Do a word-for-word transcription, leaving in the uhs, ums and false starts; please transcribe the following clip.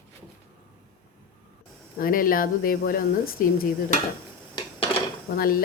അങ്ങനെ എല്ലാതും ഇതേപോലെ ഒന്ന് സ്റ്റീം ചെയ്തെടുക്കാം. അപ്പോൾ നല്ല.